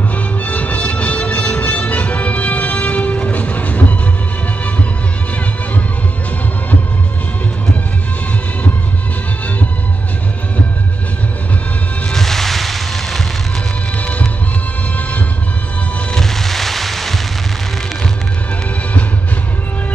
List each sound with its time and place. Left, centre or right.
0.1 s music: left
12.1 s music: centre
13.9 s music: left
16.2 s music: centre